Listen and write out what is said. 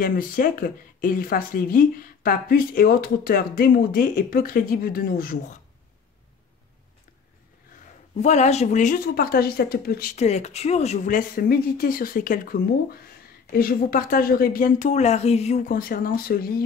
Siècle, Eliphas Lévi, Papus et autres auteurs démodés et peu crédibles de nos jours. Voilà, je voulais juste vous partager cette petite lecture. Je vous laisse méditer sur ces quelques mots et je vous partagerai bientôt la review concernant ce livre.